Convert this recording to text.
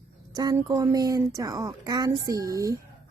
จันโกเมนจะออกก้านสี